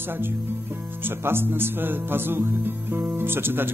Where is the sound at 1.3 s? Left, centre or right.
Right.